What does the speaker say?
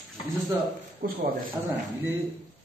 विशेष त कसको अध्यक्ष? आज हामीले।